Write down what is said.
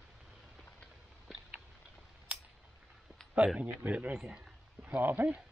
Let me get me a drink of coffee.